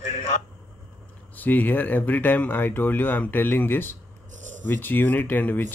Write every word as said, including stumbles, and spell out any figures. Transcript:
See here, every time I told you I am telling this which unit and which.